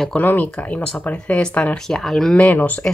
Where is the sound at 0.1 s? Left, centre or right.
Left.